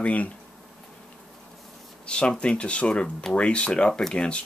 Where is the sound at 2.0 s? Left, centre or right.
Left.